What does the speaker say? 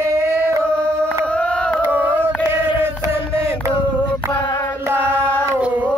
ओ Krishna Gopala.